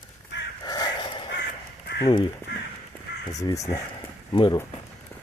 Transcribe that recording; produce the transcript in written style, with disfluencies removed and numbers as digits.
Ну і, звісно, миру.